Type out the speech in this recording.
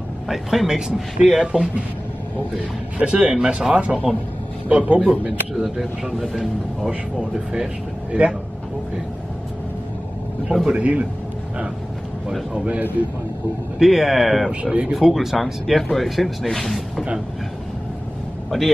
Nej, premixen, det er pumpen. Okay. Der sidder en macerator og en pumpe. Men sidder den sådan, at den også får det faste? Eller? Ja. Okay. Den pumper det hele. Ja. Og hvad er det for en pumpe? Det er Fugelsangs. Ja, for eksempel snækpumpe. Ja. Og det